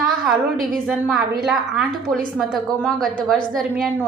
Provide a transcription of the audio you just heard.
હાલોલ ડિવિઝનમાં આવેલા આઠ પોલીસ મથકોમાં ગત વર્ષ દરમિયાન.